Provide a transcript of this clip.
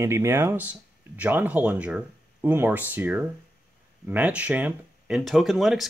Andy Meows, John Hollinger, Umar Sear, Matt Shamp, and Token Linux.